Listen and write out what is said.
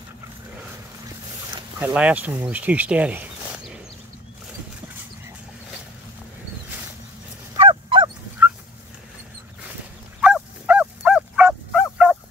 That last one was too steady.